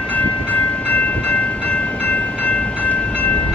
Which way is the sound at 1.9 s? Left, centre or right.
Left.